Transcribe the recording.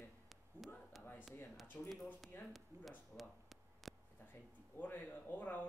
Ura, eta bai, zeian, atxolin ostian ur asko da. Eta jenti, obra.